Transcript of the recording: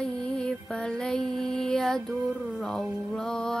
فلن يضر الله.